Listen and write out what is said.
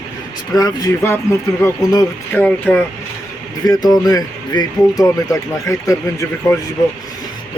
Sprawdzi wapno w tym roku Nordkalka 2 tony, 2,5 tony tak na hektar będzie wychodzić, bo